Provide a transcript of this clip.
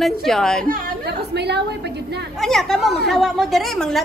Nandyan. Tapos may laway pa gyud na. Anya kamo manghawa mo dire.